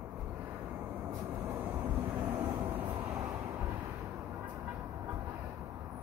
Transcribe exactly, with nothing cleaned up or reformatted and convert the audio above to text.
(no speech)